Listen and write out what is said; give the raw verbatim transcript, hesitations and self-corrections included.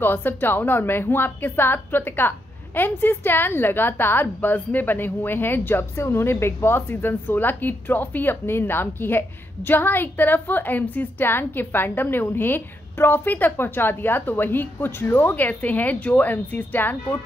Gossip town और मैं हूं आपके साथ कृतिका। एमसी स्टैन लगातार बज़ में बने हुए हैं जब से उन्होंने big boss season सोलह की ट्रॉफी अपने नाम की है। जहां एक तरफ एमसी स्टैन के फैंडम ने उन्हें ट्रॉफी तक पहुंचा दिया, तो वही कुछ लोग ऐसे हैं जो एमसी स्टैन को।